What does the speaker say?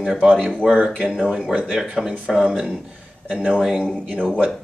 Their body of work and knowing where they're coming from and knowing, you know, what